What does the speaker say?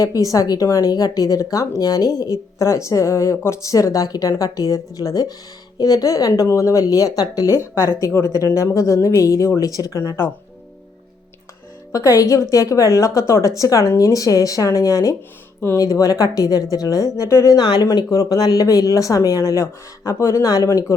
പീസാക്കിയിട്ട് വേണമെങ്കിൽ കട്ട് ചെയ്തെടുക്കാം. ഞാൻ ഇത്ര കുറച്ച് ചെറുതാക്കിയിട്ടാണ് കട്ട് ചെയ്തെടുത്തിട്ടുള്ളത്. എന്നിട്ട് 2-3 വലിയ തട്ടിൽ പരത്തി കൊടുത്തിട്ടുണ്ട്. നമുക്കിതൊന്ന് വെയിൽ കൊള്ളിച്ചെടുക്കണം കേട്ടോ. അപ്പോൾ കഴുകി വൃത്തിയാക്കി വെള്ളമൊക്കെ തുടച്ച് കളഞ്ഞതിന് ശേഷമാണ് ഞാൻ ഇതുപോലെ കട്ട് ചെയ്തെടുത്തിട്ടുള്ളത്. എന്നിട്ടൊരു 4 മണിക്കൂർ, ഇപ്പോൾ നല്ല വെയിലുള്ള സമയമാണല്ലോ, അപ്പോൾ ഒരു 4 മണിക്കൂർ.